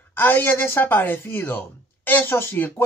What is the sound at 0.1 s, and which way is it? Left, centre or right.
Speech, left.